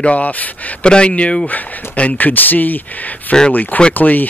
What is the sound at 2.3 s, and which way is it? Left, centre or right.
Speech, left.